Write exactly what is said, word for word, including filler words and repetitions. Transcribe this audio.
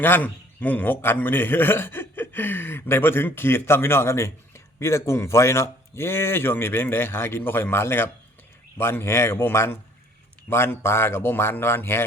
งานมุ้งหกอันมื้อนี้ ได้บ่ถึงขีดซ้ำพี่น้องครับนี่ มีแต่กุ้งไฟเนาะเย้ช่วงนี้เป็นจั่งใดหากินบ่ค่อยหมานเลยครับ บ้านแหก็บ่หมาน บ้านปลาก็บ่หมานบ้านแห